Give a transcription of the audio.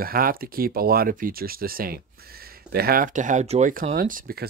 You have to keep a lot of features the same. They have to have Joy-Cons because